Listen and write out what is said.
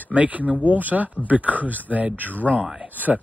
Making the water because they're dry. So